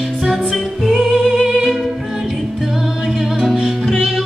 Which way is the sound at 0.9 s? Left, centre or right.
Centre.